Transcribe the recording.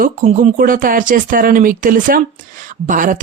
కుంకుమ కూడా తయారు చేస్తారని మీకు తెలుసా? భారత.